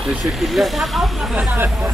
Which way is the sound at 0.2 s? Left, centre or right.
Centre.